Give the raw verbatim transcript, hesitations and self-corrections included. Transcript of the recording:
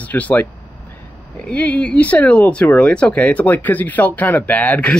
Just like, you, you said it a little too early. It's okay. It's like, because he felt kind of bad because